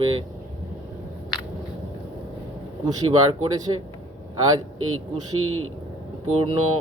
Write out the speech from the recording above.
কুশি বার করেছে। আজ এই কুশি পূর্ণ।